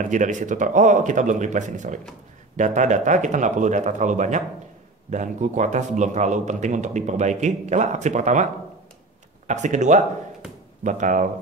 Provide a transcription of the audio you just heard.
Energi dari situ. Oh, kita belum replace ini, sorry. Data-data, kita nggak perlu data terlalu banyak. Dan crew quarters belum terlalu penting untuk diperbaiki. Oke lah, aksi pertama. Aksi kedua bakal